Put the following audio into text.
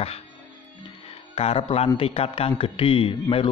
Karep lan tekad kang gedhe melu.